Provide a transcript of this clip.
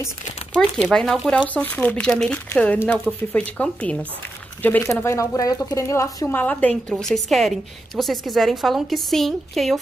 Porque vai inaugurar o Sam's Club de Americana, o que eu fui foi de Campinas. De Americana vai inaugurar e eu tô querendo ir lá filmar lá dentro. Vocês querem? Se vocês quiserem, falam que sim, que aí eu